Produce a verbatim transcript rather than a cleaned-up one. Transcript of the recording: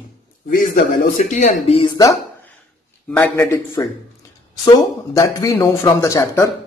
V is the velocity and B is the magnetic field. So that we know from the chapter.